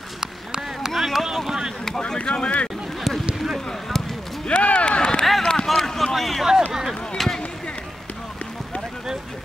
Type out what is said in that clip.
Lewa, porco Dio!